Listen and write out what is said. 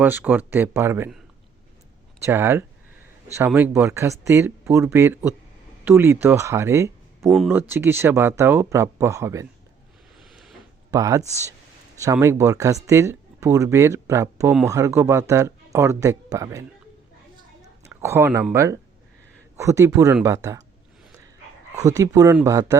করতে পারবেন। 4, সাময়িক বরখাস্তের পূর্বের উত্তোলিত হারে পূর্ণ চিকিৎসা ভাতাও প্রাপ্য হবেন। 5, সাময়িক বরখাস্তের পূর্বের প্রাপ্য মহার্ঘ ভাতার অর্ধেক পাবেন। খ নাম্বার, ক্ষতিপূরণ ভাতা। ক্ষতিপূরণ ভাতা।